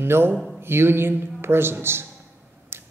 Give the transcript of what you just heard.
No union presence.